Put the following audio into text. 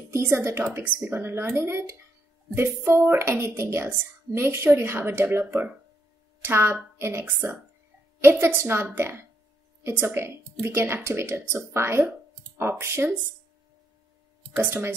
These are the topics we're going to learn in it. Before anything else, make sure you have a developer tab in Excel. If it's not there, it's okay. We can activate it. So File, Options, Customize.